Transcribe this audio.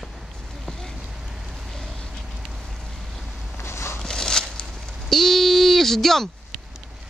И ждем.